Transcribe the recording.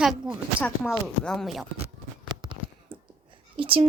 Çakmalamıyorum. İçimde.